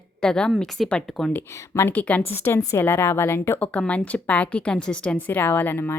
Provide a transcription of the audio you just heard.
మెత్తగా మిక్సీ పట్టుకోండి. మనకి కన్సిస్టెన్సీ ఎలా రావాలంటే ఒక మంచి ప్యాకీ కన్సిస్టెన్సీ రావాలన్నమాట.